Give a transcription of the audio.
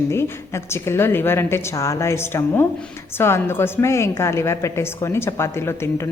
నాకు చికెన్లో లివర్ అంటే చాలా ఇష్టము. సో అందుకోసమే ఇంకా లివర్ పెట్టేసుకొని చపాతీలో తింటున్నాను.